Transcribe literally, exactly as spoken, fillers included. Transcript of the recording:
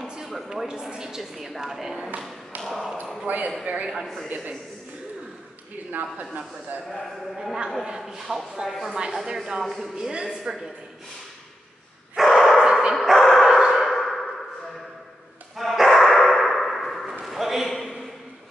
Too, but Roy just teaches me about it. Roy is very unforgiving. He's not putting up with it. And that would be helpful for my other dog who is forgiving. So thank you for that. Okay.